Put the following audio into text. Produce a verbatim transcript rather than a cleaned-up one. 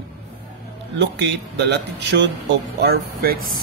Locate the latitude of our fixed.